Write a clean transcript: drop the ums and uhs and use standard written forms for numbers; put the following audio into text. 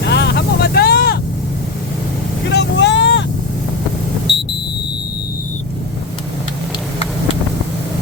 자, 한 번만 더! 끌어모아!